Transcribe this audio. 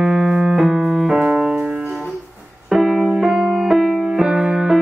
(no speech)